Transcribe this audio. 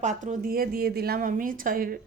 পাত্র দিয়ে দিয়ে দিলাম আমি 6।